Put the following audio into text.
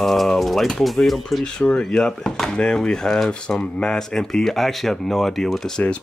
Lipovate, I'm pretty sure. Yep. And then we have some Mass MP. I actually have no idea what this is.